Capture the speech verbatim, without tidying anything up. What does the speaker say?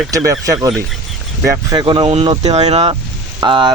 একটা ব্যবসা করি, ব্যবসায় কোনো উন্নতি হয় না আর।